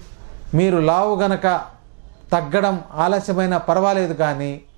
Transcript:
మీరు లావు గనక తగ్గడం ఆలస్యమైనా పర్వాలేదు, కానీ.